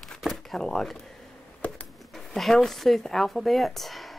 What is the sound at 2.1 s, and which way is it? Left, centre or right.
Speech, centre.